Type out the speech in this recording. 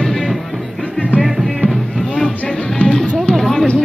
युद्ध क्षेत्र कुरुक्षेत्र में।